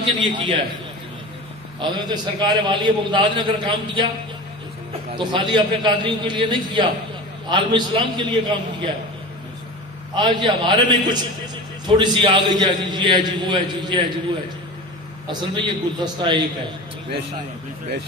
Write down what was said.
के लिए किया है। हज़रत सरकार वाली बगदाद ने अगर काम किया तो खाली अपने कादरियों के लिए नहीं किया, आलम इस्लाम के लिए काम किया है। आज ये हमारे में कुछ थोड़ी सी आ गई है जी, ये है जी, वो है जी, ये है जी, वो है जी। असल में ये गुलदस्ता एक है।